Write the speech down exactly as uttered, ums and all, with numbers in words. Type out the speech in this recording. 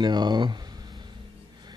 No.